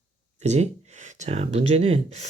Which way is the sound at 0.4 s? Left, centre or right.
Right.